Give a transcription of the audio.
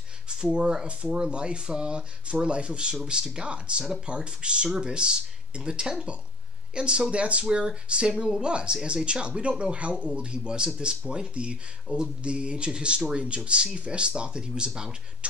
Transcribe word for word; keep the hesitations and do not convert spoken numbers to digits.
for, for a life, uh, for a life of service to God, set apart for service in the temple. And so that's where Samuel was as a child. We don't know how old he was at this point. The old, the ancient historian Josephus thought that he was about